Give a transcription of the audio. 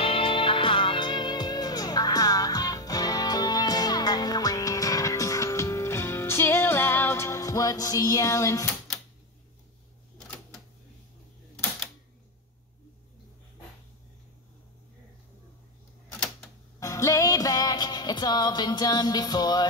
That's the way it is. Chill out, what you yelling? Lay back, it's all been done before.